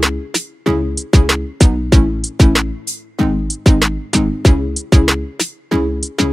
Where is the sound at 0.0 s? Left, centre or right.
Centre.